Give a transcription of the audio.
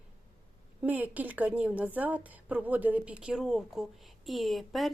Ми кілька днів назад проводили пікіровку і.